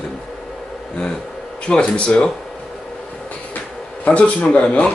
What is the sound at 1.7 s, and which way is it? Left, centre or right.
Speech, centre.